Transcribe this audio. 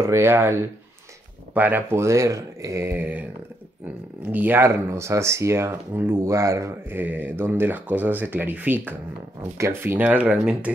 Real para poder guiarnos hacia un lugar donde las cosas se clarifican, ¿no? Aunque al final realmente